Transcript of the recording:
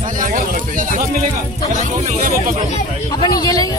सब मिलेगा। अपन ये लेंगे।